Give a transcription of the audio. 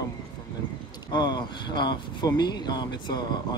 From them. For me, it's a